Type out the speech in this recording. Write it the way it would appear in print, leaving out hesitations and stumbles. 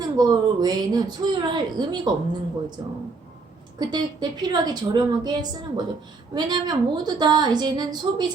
거 외에는 소유를 할 의미가 없는 거죠. 그때 그때 필요하게 저렴하게 쓰는 거죠. 왜냐하면 모두 다 이제는 소비.